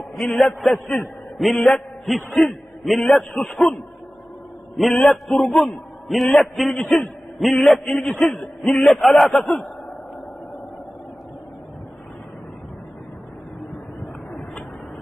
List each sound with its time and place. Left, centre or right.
0.2 s a man's voice: centre
4.9 s a man's voice: centre
5.5 s a man's voice: centre
8.9 s a man's voice: centre